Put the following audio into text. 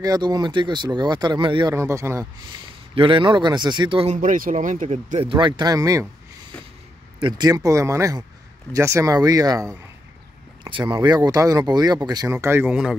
Quédate un momentico, eso lo que va a estar en media hora, no pasa nada. Yo le dije: "No, lo que necesito es un break solamente, que el drive time mío, el tiempo de manejo, ya se me había agotado y no podía porque si no caigo en una